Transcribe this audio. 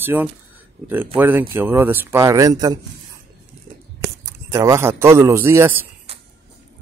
Recuerden que Off-Road Spa Rental trabaja todos los días.